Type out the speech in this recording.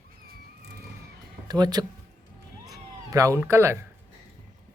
তোমার চোখ brown colour.